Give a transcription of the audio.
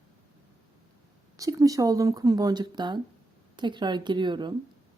Çıkmış olduğum kum boncuktan tekrar giriyorum.